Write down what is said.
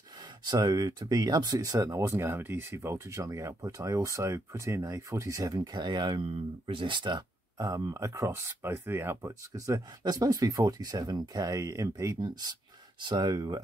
So to be absolutely certain I wasn't going to have a DC voltage on the output, I also put in a 47k ohm resistor across both of the outputs, because they're supposed to be 47k impedance. So